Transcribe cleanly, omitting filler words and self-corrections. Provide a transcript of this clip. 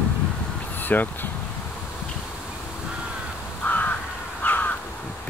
50.